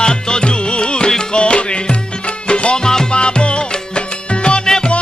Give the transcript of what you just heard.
হাত জোর করে ক্ষমা পাবো মনে।